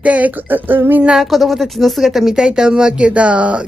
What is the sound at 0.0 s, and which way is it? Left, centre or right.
Speech, centre.